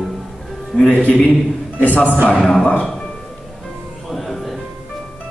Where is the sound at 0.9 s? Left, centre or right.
Left.